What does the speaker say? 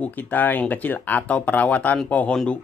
kita yang kecil atau perawatan pohon.